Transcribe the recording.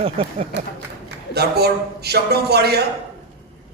তারপর শবনম ফারিয়া।